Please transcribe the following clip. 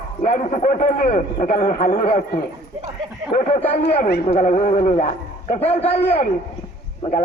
याडी तू कोठे? मग त्याला मी हलवीराची. कोठे चालली याडी? मग त्याला हिंगोलीला. कशाला चालली याडी? मग त्याला.